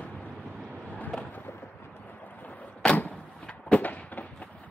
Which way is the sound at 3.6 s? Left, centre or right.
Left.